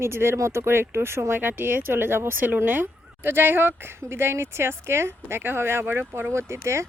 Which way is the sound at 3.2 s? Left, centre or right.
Right.